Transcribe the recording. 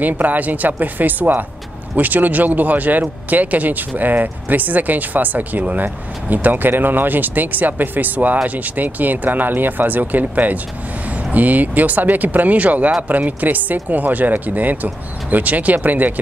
Para a gente aperfeiçoar. O estilo de jogo do Rogério quer que a gente, precisa que a gente faça aquilo, né? Então, querendo ou não, a gente tem que se aperfeiçoar, a gente tem que entrar na linha, fazer o que ele pede. E eu sabia que para mim jogar, para me crescer com o Rogério aqui dentro, eu tinha que aprender aquilo.